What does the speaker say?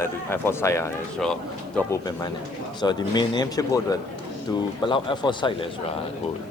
သူ effort စိုက်ရတယ်ဆိုတော့သူကပိုပင်ပန်းတယ်ဆိုတော့ဒီ main နင်းဖြစ်ဖို့အတွက်သူဘယ်လောက် effort စိုက်လဲဆိုတာဟို။